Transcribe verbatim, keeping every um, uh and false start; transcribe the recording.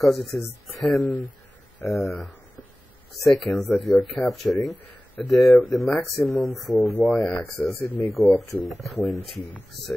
Because it is ten uh, seconds that we are capturing, the, the maximum for y-axis, it may go up to twenty seconds.